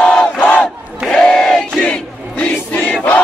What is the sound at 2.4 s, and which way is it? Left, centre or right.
Choir, left.